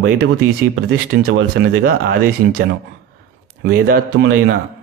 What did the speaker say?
బయటకు తీసి ప్రతిష్ఠించవలసినదిగా ఆదేశించెను. వేదాత్ములైన.